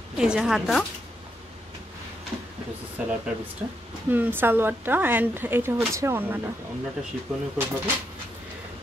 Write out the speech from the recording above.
এই যে হাতা, এটা হচ্ছে সালোয়ার ফ্যাব্রিক্সটা। সালোয়ারটা, এন্ড এটা হচ্ছে ওড়নাটা। ওড়নাটা শিফনের উপর হবে।